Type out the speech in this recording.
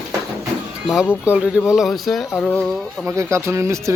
মাহবুবকে already বলা হয়েছে, আরও আমাকে কাথনের মিস্ত্রি।